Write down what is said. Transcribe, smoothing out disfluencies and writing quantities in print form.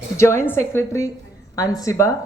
Joint secretary Ansiba.